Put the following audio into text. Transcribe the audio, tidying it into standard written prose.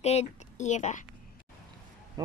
Good era.